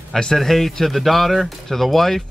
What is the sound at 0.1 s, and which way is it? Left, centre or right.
Speech, centre.